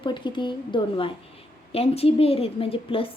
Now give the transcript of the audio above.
पट किती? दोन वाय. यांची बेरीज म्हणजे प्लस.